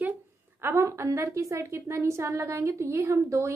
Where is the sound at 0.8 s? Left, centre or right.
Right.